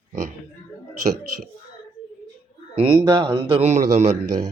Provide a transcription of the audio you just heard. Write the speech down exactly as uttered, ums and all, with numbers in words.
ம், சரி சரி. இந்த அந்த ரூமில் தான்மா இருந்தேன்.